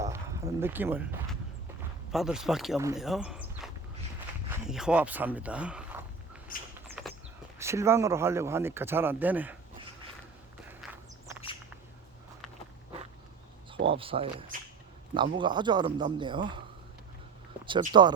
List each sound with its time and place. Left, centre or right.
0.0 s a sound: centre
2.1 s speech: centre
7.6 s speech: centre
13.8 s speech: centre
17.7 s speech: centre